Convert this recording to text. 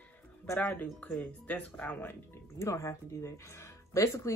But I do, because that's what I wanted to do. You don't have to do that. Basically,